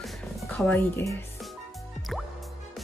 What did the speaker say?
可愛いです。